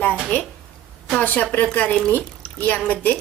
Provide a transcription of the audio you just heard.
आहे तो अशा प्रकारे मी यामध्ये.